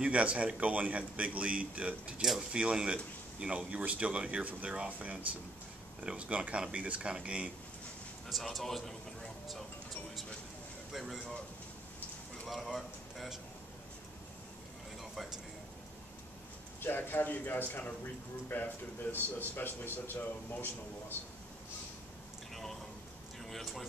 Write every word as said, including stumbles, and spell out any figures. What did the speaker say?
You guys had it going, you had the big lead. Uh, did you have a feeling that, you know, you were still gonna hear from their offense and that it was gonna kinda be this kind of game? That's how it's always been with Monroe, so that's what we expected. They play really hard, with a lot of heart, passion. You know, they're gonna fight to the end. Jack, how do you guys kind of regroup after this, especially such an emotional loss? You know, um, you know, we have twenty-four.